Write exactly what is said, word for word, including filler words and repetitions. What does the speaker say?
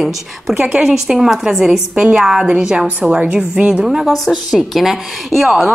Porque aqui a gente tem uma traseira espelhada, ele já é um celular de vidro, um negócio chique, né? E ó,